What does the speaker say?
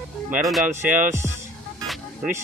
Mayroon daw sales.